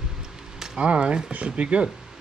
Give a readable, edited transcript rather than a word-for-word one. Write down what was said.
I should be good.